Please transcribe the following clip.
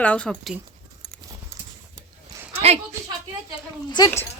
লাও সবটি। এই সিট।